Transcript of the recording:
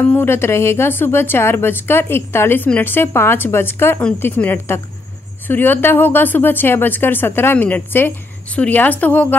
मुहूर्त रहेगा सुबह 4:41 से 5:29 तक। सूर्योदय होगा सुबह 6:17 से, सूर्यास्त होगा।